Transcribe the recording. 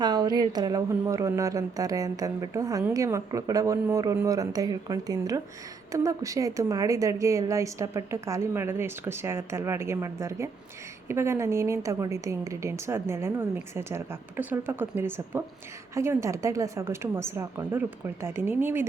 ಅವ್ರು ಹೇಳ್ತಾರಲ್ಲ, "One more, one more" ಅಂತಾರೆ ಅಂತಂದ್ಬಿಟ್ಟು, ಹಾಗೆ ಮಕ್ಕಳು ಕೂಡ "One more, one more" ಅಂತ ಹೇಳ್ಕೊಂಡು ತಿಂದರು. ತುಂಬ ಖುಷಿ ಆಯಿತು. ಮಾಡಿದ ಅಡುಗೆ ಎಲ್ಲ ಇಷ್ಟಪಟ್ಟು ಖಾಲಿ ಮಾಡಿದ್ರೆ ಎಷ್ಟು ಖುಷಿ ಆಗುತ್ತೆ ಅಲ್ವಾ ಅಡುಗೆ ಮಾಡಿದವ್ರಿಗೆ. ಇವಾಗ ನಾನು ಏನೇನು ತೊಗೊಂಡಿದ್ದೆ ಇಂಗ್ರೀಡಿಯೆಂಟ್ಸು, ಅದನ್ನೆಲ್ಲನೂ ಒಂದು ಮಿಕ್ಸರ್ ಜಾರ್ಗೆ ಹಾಕ್ಬಿಟ್ಟು, ಸ್ವಲ್ಪ ಕೊತ್ತಂಬರಿ ಸೊಪ್ಪು, ಹಾಗೆ ಒಂದು ಅರ್ಧ ಗ್ಲಾಸ್ ಆಗೋಷ್ಟು ಮೊಸರು ಹಾಕ್ಕೊಂಡು ರುಬ್ಕೊಳ್ತಾ ಇದ್ದೀನಿ. ನೀವು ಇದು.